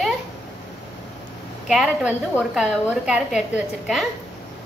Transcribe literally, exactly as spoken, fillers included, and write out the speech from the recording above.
Carrot வந்து ஒரு க ஒரு கேரட் எடுத்து வச்சுருக்கேன்.